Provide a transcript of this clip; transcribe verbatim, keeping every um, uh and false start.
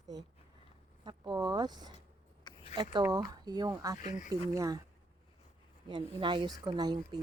Tapos, ito yung aking pinya. Yan, inayos ko na yung pinya.